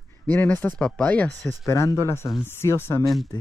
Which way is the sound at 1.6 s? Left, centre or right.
Left.